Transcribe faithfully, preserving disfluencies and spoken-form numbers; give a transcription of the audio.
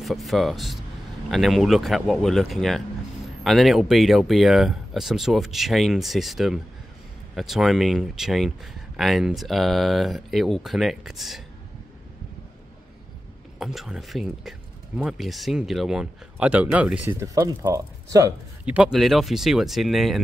First, and then we'll look at what we're looking at, and then it'll be there'll be a, a some sort of chain system, a timing chain, and uh, it will connect. I'm trying to think. It might be a singular one. I don't know. This is the fun part. So you pop the lid off, you see what's in there, and